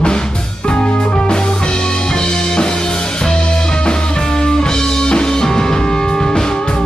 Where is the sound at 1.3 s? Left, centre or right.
Centre.